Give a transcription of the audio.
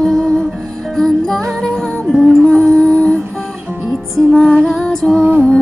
한 달에 한 번만 잊지 말아줘.